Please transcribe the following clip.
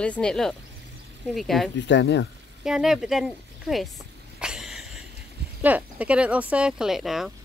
Isn't it? Look. Here we go. It's down there. Yeah, I know, but then, Chris, look, they'll circle it now.